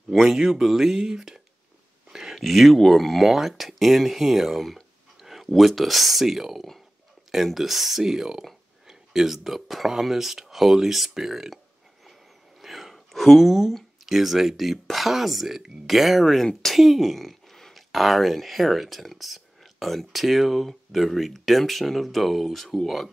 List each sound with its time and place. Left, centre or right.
0.2 s speech: centre
2.1 s a sound: centre
2.4 s speech: centre
5.2 s a sound: centre
5.5 s speech: centre
12.6 s speech: centre